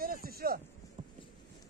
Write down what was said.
Neresi şu?